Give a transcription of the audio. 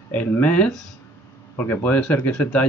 En mes, porque puede ser que ese